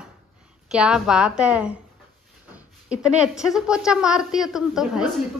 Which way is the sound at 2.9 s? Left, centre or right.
Centre.